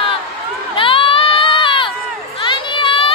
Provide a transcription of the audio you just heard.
No! Ano?